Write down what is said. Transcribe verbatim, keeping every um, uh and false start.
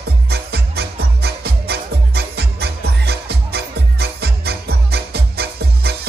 (no speech)